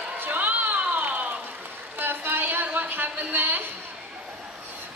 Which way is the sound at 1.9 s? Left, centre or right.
Right.